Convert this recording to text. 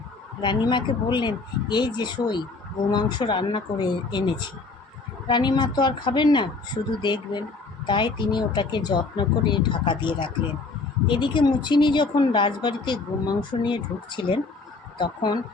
রানীমাকে বললেন, এই যে সই, গোমাংস রান্না করে এনেছি। রানীমা তো আর খাবেন না, শুধু দেখবেন। তাই তিনি ওটাকে যত্ন করে ঢাকা দিয়ে রাখলেন। এদিকে মুচিনি যখন রাজবাড়িতে গোমাংস নিয়ে ঢুকছিলেন, তখন।